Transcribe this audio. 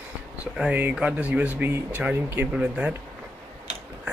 So I got this USB charging cable with that.